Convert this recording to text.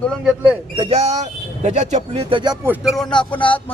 आंदोलन घेतले, त्याच्या त्याच्या चपली, त्याच्या पोस्टरवरनं आपण आज.